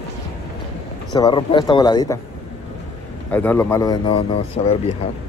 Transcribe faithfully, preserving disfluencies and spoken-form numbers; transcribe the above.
Se va a romper esta voladita. Ay, no, lo malo de no, no saber viajar.